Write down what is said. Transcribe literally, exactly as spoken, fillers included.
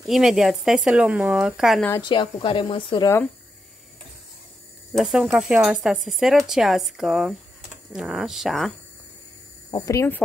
Imediat, stai să luăm uh, cana aceea cu care măsurăm. Lăsăm cafeaua asta să se răcească. Așa. Oprim.